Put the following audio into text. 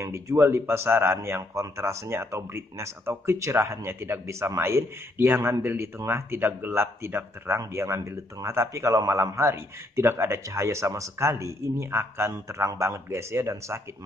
Yang dijual di pasaran yang kontrasnya atau brightness atau kecerahannya tidak bisa main, dia ngambil di tengah, tidak gelap, tidak terang, dia ngambil di tengah. Tapi kalau malam hari tidak ada cahaya sama sekali, ini akan terang banget guys ya, dan sakit.